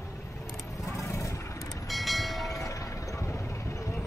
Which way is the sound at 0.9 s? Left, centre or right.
Left.